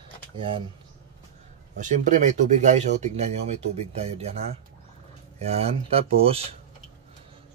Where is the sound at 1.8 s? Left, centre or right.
Right.